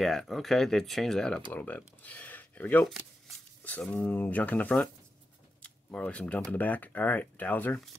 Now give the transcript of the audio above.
Okay, they changed that up a little bit. Here we go. Some junk in the front. More like some dump in the back. All right, Dowser.